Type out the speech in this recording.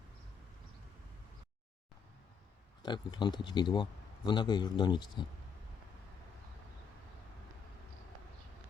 Tak wygląda dźwigło w nowej już doniczce.